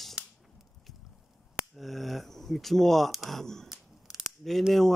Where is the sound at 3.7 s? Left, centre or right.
Centre.